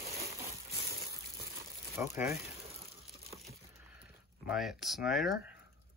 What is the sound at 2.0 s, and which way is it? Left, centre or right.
Speech, centre.